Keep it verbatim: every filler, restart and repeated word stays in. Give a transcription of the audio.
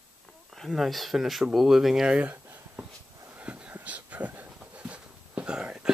A nice finishable living area. All right.